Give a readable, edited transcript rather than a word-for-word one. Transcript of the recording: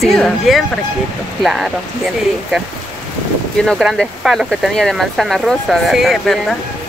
Sí. Bien fresquito. Claro, bien rica. Y unos grandes palos que tenía de manzana rosa, ¿verdad? Sí, es verdad.